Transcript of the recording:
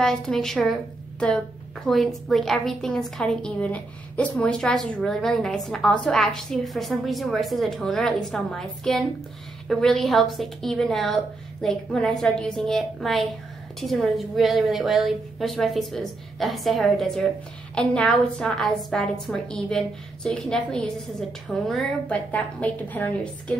To make sure the points, like everything is kind of even. This moisturizer is really, really nice, and also actually for some reason works as a toner, at least on my skin. It really helps like even out. Like when I started using it, my T-zone was really, really oily. Most of my face was the Sahara Desert. And now it's not as bad, it's more even. So you can definitely use this as a toner, but that might depend on your skin.